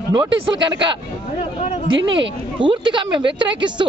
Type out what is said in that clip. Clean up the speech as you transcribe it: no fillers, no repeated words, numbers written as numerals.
నోటీసులు కనుక దీన్ని పూర్తిగా మేము వ్యతిరేకిస్తూ.